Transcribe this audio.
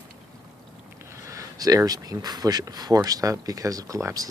This air is being forced up because of collapses.